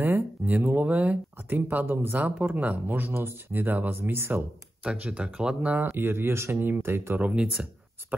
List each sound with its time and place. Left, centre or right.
0.5 s speech: right
4.8 s speech: centre
5.9 s speech: right
7.2 s speech: centre